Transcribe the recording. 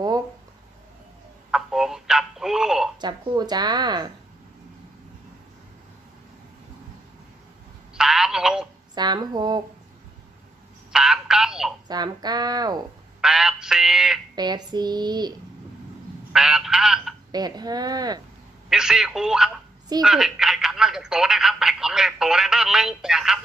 6 ครับผม จับคู่ จับคู่จ้า 36 36 39 39 84 84 85 85 มีสี่คู่ครับ สี่คู่ ให้กันไว้กับโตนะครับ ให้กันไว้กับโตนะเด้อ 18 ครับ